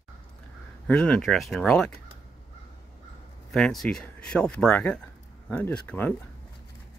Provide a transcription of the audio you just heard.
Here's an interesting relic. Fancy shelf bracket. That just come out.